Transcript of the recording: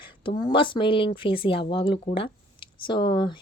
ತುಂಬ smiling face ಯಾವಾಗಲೂ ಕೂಡ. ಸೊ.